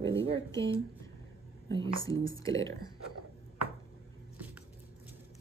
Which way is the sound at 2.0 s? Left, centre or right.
Centre.